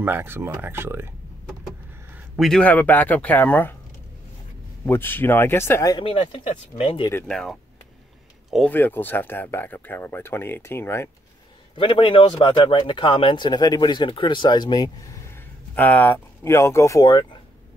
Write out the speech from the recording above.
Maxima, actually. We do have a backup camera, which, you know, I guess that, I mean, I think that's mandated now. All vehicles have to have backup camera by 2018, right? If anybody knows about that, write in the comments. And if anybody's going to criticize me, you know, go for it.